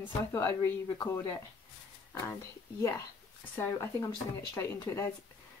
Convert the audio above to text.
So I thought I'd re-record it, and yeah, so I think I'm just going to get straight into it. There's